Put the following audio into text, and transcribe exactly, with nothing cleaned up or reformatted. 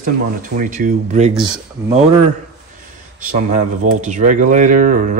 On a twenty-two Briggs motor. Some have a voltage regulator or